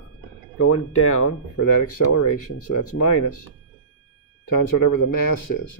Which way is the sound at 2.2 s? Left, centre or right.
Left.